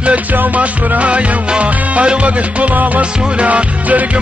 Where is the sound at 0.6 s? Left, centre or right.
Right.